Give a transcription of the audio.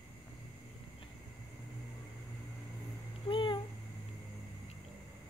Meow.